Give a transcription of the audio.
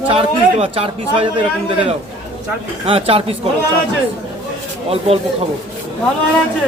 4 piece দেওয়া, 4 piece হয় যাতে এরকম দেখে দাও। হ্যাঁ, 4 পিস করো, 4 পিস। অল্প অল্প খাবো। ভালো আছে।